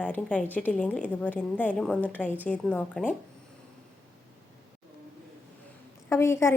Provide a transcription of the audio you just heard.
ആരും കഴിച്ചിട്ടില്ലെങ്കിൽ ഇതുപോലെ എന്തായാലും ഒന്ന് ട്രൈ ചെയ്ത് നോക്കണേ. അപ്പോൾ ഈ കറി.